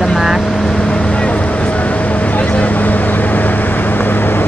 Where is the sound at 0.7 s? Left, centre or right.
Centre.